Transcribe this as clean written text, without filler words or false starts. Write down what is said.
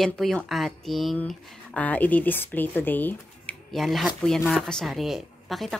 Yan po yung ating i-display today. Yan, lahat po yan mga kasari. Pakita.